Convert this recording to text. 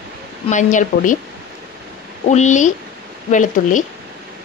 മഞ്ഞൾപ്പൊടി, ഉള്ളി, വെളുത്തുള്ളി.